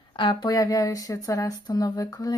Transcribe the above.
A pojawiają się coraz to nowe